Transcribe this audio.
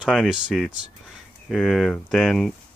Tiny seeds. Then.